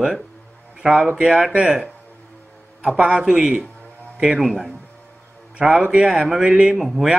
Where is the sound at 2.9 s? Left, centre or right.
Centre.